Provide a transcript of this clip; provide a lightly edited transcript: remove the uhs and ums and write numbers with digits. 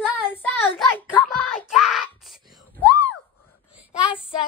So good. Come on, cats! Woo! That's